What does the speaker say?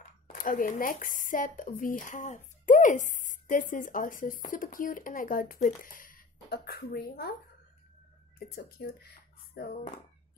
Okay, next step we have this. This is also super cute, and I got with a crayon. It's so cute. So.